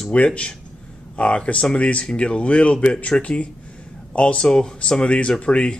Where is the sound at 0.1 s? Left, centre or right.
Left.